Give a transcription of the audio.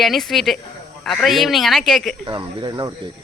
Biryani, sweet, அப்புறம் evening ஆனால் கேக்கு. ஆமாம், பிரியாணினா ஒரு கேக்கு.